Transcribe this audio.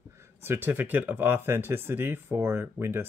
Certificate of authenticity for Windows.